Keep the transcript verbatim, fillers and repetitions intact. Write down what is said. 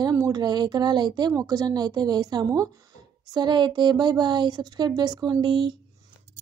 మూడు ఎకరాలు అయితే మొక్కజొన్న అయితే వేసాము. సరే అయితే bye bye, subscribe చేసుకోండి.